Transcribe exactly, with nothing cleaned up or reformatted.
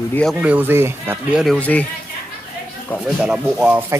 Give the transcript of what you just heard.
Đĩa cũng đê ô giê, gạt đĩa đê ô giê, cộng với cả là bộ phanh.